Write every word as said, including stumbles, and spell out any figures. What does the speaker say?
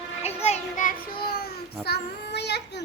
ஐயோ, இந்த செம்மையா இருக்கு.